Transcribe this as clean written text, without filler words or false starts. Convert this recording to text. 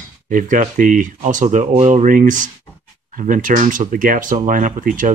They've got also the oil rings have been turned so the gaps don't line up with each other.